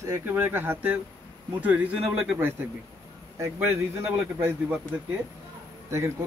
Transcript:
একেবারে একটা হাতে মুঠো রিজনেবল একটা প্রাইস থাকবে, একবারে রিজনেবল একটা প্রাইস দিব আপনাদেরকে। দেখেন।